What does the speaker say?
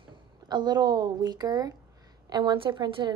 A little weaker, and once I printed it